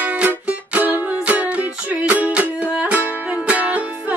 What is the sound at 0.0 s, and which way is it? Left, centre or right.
Music, right.